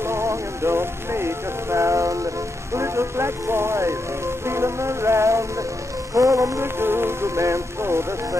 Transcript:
Along and don't make a sound. Little black boys, he's feeling around. Call him the Goo Goo Man, so they say.